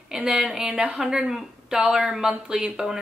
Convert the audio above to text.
And then a $100 monthly bonus.